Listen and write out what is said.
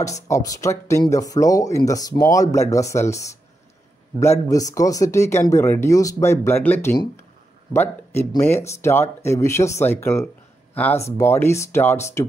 Obstructing the flow in the small blood vessels. Blood viscosity can be reduced by bloodletting, but it may start a vicious cycle as body starts to